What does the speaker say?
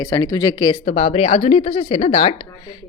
आणि तुझे केस तर बापरे, अजूनही तसेच आहे ना दाट?